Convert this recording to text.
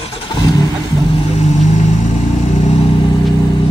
I just got.